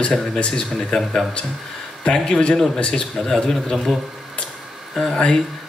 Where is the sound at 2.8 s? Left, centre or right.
Centre.